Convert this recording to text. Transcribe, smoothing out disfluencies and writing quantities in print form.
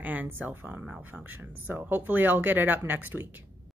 And cell phone malfunctions. So hopefully I'll get it up next week.